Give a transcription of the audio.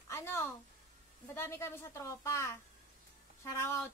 Ano, madami kami sa tropa. Shout out.